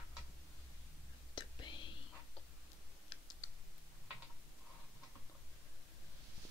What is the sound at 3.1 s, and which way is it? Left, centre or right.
Computer keyboard, centre.